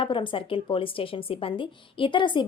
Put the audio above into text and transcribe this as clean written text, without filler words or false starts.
Circle police station సిబ్బంది, ఇతర.